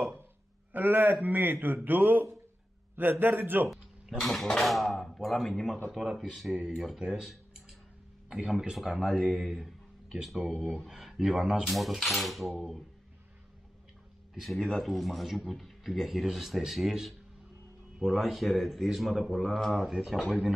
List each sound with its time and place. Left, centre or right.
0.7 s speech: right
4.2 s speech: centre
7.0 s speech: centre
8.3 s speech: centre
8.9 s speech: centre
9.2 s a sound: centre
10.2 s speech: centre
14.3 s speech: centre